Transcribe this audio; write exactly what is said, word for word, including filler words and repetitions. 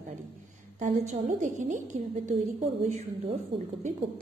তাহলে চলো দেখে নিই কীভাবে তৈরি করবো এই সুন্দর ফুলকপির কোপ্তা।